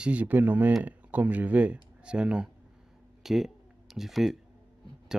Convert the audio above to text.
Ici, je peux nommer comme je veux, c'est un nom. Ok, je fais.